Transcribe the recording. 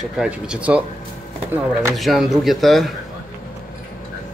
Czekajcie, wiecie co? Dobra, więc wziąłem drugie te.